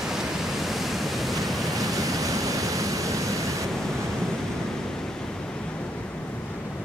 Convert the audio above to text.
(no speech)